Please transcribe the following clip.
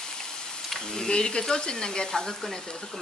이게 이렇게 쏠 수 있는 게 5근에서 6근.